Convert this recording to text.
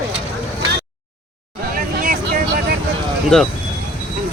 দাও।